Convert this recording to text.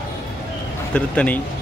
Tiruttani.